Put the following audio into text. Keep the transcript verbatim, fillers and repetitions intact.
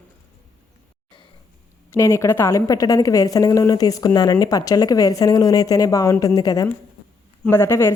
నేను ఇక్కడ తాలింపు పెట్టడానికి వేరుశనగ నూనె తీసుకున్నానండి. పచ్చళ్ళకి వేరుశనగ నూనె అయితేనే బాగుంటుంది కదా. మొదట వేరు.